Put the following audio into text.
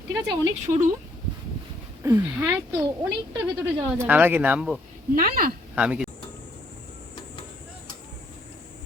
ঠিক আছে, অনেক সরু। হ্যাঁ, তো অনেকটা ভেতরে যাওয়া যাবে। আমরা কি নামবো? না না। আমি কি।